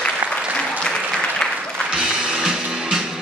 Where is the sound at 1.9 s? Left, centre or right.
Centre.